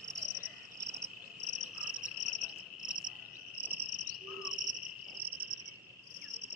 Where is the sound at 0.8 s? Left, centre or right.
Right.